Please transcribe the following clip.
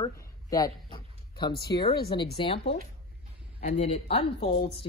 That comes here as an example, and then it unfolds to